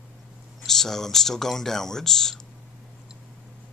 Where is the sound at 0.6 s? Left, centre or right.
Centre.